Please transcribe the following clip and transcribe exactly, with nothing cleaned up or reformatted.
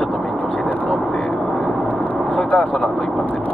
ちょっと勉強教えてんのって、それからその後一発で。